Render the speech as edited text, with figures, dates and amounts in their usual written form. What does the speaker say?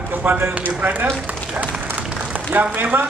Kepada Befrienders ya, yang memang.